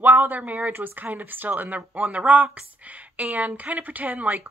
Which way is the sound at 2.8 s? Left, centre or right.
Right.